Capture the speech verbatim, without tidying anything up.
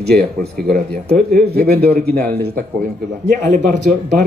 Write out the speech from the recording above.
W dziejach Polskiego Radia. To, Nie będę oryginalny, że tak powiem chyba. Nie, ale bardzo, bardzo.